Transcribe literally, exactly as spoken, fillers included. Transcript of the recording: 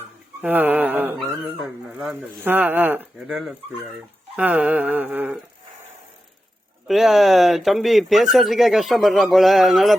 ஆ ஆ ஆ. உடம்பு நல்லா இருந்தது. ஆ ஆ. இடையில இப்படி ஆயிடுச்சு. ஆ ஆ ஆ ஆ. பிரியா, தம்பி பேசுறதுக்கே கஷ்டப்படுறா போல, அதனால.